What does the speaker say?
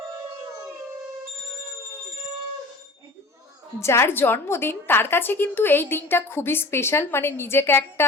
যার জন্মদিন তার কাছে কিন্তু এই দিনটা খুবই স্পেশাল, মানে নিজেকে একটা